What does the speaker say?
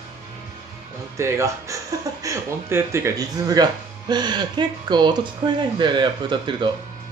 音程が音程っていうかリズムが結構音聞こえないんだよね、やっぱ歌ってると。